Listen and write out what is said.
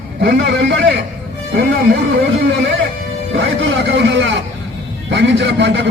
కొన్న వెంబడే కొన్న 3 రోజుల్లోనే రైతుల అకౌంట్ల పండించిన పంటకు.